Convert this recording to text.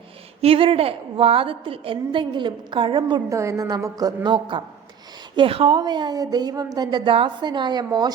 ഇവരുടെ വാദത്തിൽ എന്തെങ്കിലും കഴമ്പുണ്ടോ എന്ന് നമുക്ക് നോക്കാം. യഹോവയായ ദൈവം തന്റെ ദാസനായ മോശ.